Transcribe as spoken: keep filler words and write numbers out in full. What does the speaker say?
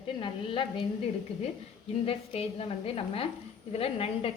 நல்லா வெந்து இருக்குது. இந்த ஸ்டேஜில் வந்து நம்ம இதில் நண்டை.